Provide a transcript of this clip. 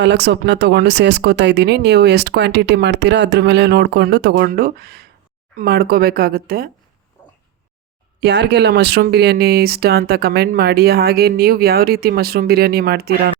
ಪಾಲಕ್ ಸೊಪ್ಪನ್ನ ತೊಗೊಂಡು ಸೇರಿಸ್ಕೋತಾ ಇದ್ದೀನಿ. ನೀವು ಎಷ್ಟು ಕ್ವಾಂಟಿಟಿ ಮಾಡ್ತೀರಾ ಅದ್ರ ಮೇಲೆ ನೋಡಿಕೊಂಡು ತೊಗೊಂಡು ಮಾಡ್ಕೋಬೇಕಾಗುತ್ತೆ. ಯಾರಿಗೆಲ್ಲ ಮಶ್ರೂಮ್ ಬಿರಿಯಾನಿ ಇಷ್ಟ ಅಂತ ಕಮೆಂಟ್ ಮಾಡಿ. ಹಾಗೆ ನೀವು ಯಾವ ರೀತಿ ಮಶ್ರೂಮ್ ಬಿರಿಯಾನಿ ಮಾಡ್ತೀರಾ?